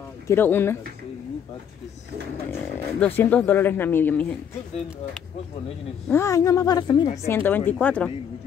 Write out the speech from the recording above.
Quiero una. $200 namibio, mi gente. Ay, no más barato, mira, 124.